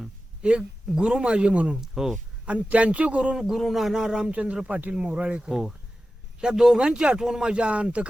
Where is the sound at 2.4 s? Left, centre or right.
Right.